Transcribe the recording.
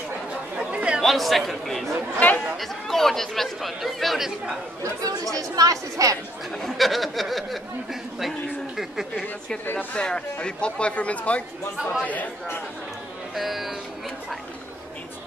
One second, please. Okay. It's a gorgeous restaurant. The food is as nice as heaven. Thank you. Let's get that up there. Have you popped by for a mince pie? Mince pie.